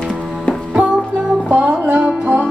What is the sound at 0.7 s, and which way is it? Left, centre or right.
Music, centre.